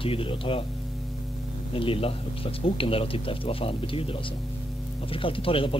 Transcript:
Betyder det? Då tar jag den lilla uppslagsboken där och tittar efter vad fan det betyder alltså. Man försöker alltid ta reda på.